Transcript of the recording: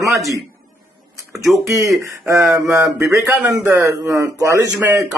शर्मा जी, जो कि विवेकानंद कॉलेज में।